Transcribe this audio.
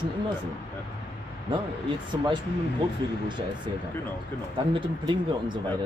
Schon immer so. Na, jetzt zum Beispiel mit dem Kotflügel, wo ich ja erzählt habe. Genau. Dann mit dem Blinker und so weiter.